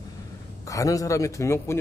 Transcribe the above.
가는 사람이 두 명뿐이.